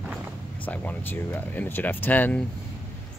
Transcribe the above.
Because I wanted to image at f10.